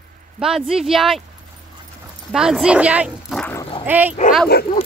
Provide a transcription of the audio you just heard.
Bandit, viens! Bandit, viens! Hey, out!